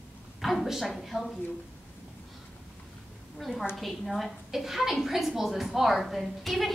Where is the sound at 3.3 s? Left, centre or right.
Centre.